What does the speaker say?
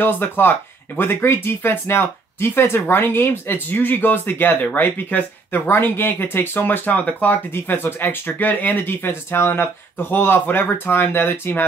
Kills the clock. And with a great defense now, defensive running games, it usually goes together, right? Because the running game could take so much time off the clock, the defense looks extra good, and the defense is talented enough to hold off whatever time the other team has.